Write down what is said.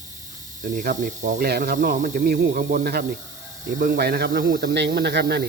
ตัวนี้ครับนี่ปอกแรกนะครับเนาะมันจะมีหูข้างบนนะครับนี่ นี่เบิ้งไว้นะครับนะหูตำแหน่งมันนะครับนั่นนี่